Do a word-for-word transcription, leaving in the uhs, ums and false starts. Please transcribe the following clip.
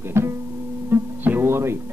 Ke woroy.